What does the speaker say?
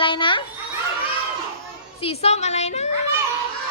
อะไรนะ สีส้มอะไรนะ